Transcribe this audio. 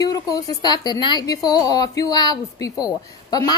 Cuticles and stuff the night before or a few hours before. But my